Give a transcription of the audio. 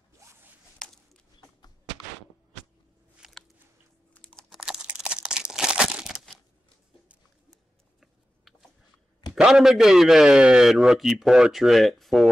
Connor McDavid, rookie portrait for